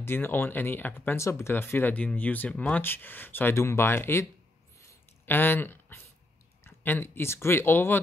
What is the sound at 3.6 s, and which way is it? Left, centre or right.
Speech, left.